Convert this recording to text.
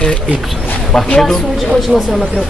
Partido. O açude continua sendo uma preocupação.